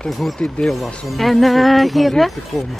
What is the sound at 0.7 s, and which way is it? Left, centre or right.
Speech, centre.